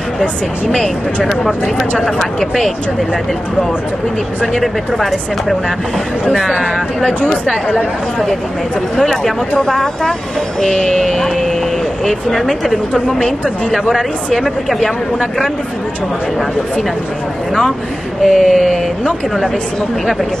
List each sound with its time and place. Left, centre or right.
0.7 s speech: centre
4.9 s speech: centre
8.9 s speech: centre
10.7 s speech: centre
18.2 s speech: centre